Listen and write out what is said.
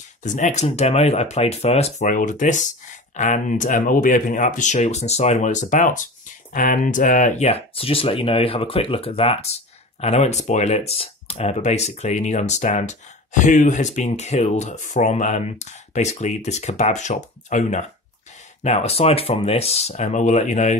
There's an excellent demo that I played first before I ordered this, and I will be opening it up to show you what's inside and what it's about. And yeah, so just to let you know, have a quick look at that, and I won't spoil it, but basically you need to understand who has been killed from basically this kebab shop owner. Now, aside from this, I will let you know